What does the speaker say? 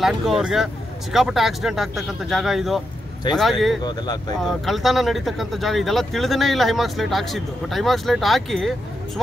ಲ್ಯಾಂಕೋ ಅವ್ರಿಗೆ ಸಿಕ್ಕಾಪಟ್ಟೆ ಆಕ್ಸಿಡೆಂಟ್ ಆಗ್ತಕ್ಕಂಥ ಜಾಗ ಇದು. ಹಾಗಾಗಿ ಕಳ್ತನ ನಡೀತಕ್ಕಂಥ ಜಾಗ ಇದೆಲ್ಲ ತಿಳಿದೇ ಇಲ್ಲ ಹೈಮಾಕ್ಸ್ ಲೈಟ್ ಹಾಕ್ಸಿದ್ದು. But ಹೈಮಾಕ್ಸ್ light hockey.